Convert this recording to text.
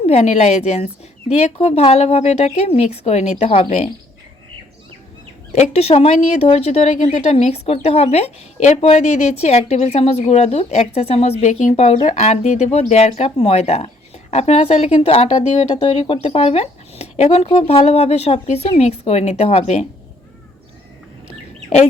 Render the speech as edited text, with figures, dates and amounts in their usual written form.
Vanilla essence দিয়ে খুব ভালোভাবে এটাকে মিক্স করে নিতে হবে। একটু সময় নিয়ে ধৈর্য ধরে কিন্তু এটা মিক্স করতে হবে। এরপরে দিয়ে দিচ্ছি 1 টেবিল চামচ গুঁড়া দুধ, 1 চা চামচ বেকিং পাউডার আর দিয়ে দেবো 1.5 কাপ ময়দা। আপনারা চাইলে কিন্তু আটা দিয়েও এটা তৈরি করতে পারবেন। এখন খুব ভালোভাবে সব কিছু মিক্স করে নিতে হবে। এই।